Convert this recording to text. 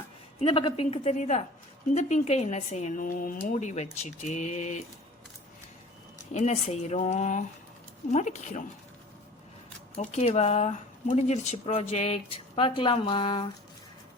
இந்த பக்கம் பிங்க் தெரியுதா? இந்த பிங்கை என்ன செய்யணும்? மூடி வச்சுட்டு என்ன செய்கிறோம்? மடக்கிக்கிறோம். ஓகேவா? முடிஞ்சிருச்சு ப்ராஜெக்ட். பார்க்கலாமா?